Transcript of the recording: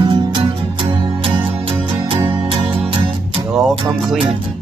They'll all come clean.